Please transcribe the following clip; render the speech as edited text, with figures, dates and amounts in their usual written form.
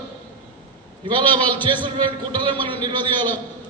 ఇవాళ వాళ్ళు చేసినటువంటి కుట్రలను మనం నిలదీయాలి.